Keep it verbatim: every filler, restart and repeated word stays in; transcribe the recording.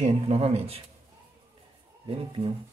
Higiênico novamente. Bem limpinho.